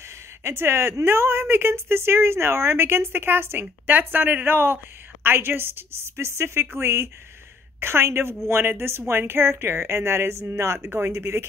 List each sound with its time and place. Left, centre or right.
0.4 s speech: right
10.6 s speech: right
10.9 s speech: right